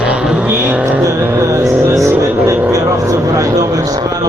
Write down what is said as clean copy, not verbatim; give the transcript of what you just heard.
Nikt ze słynnych kierowców rajdowych z klanu.